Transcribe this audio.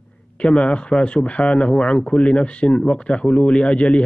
كما أخفى سبحانه عن كل نفس وقت حلول أجلها.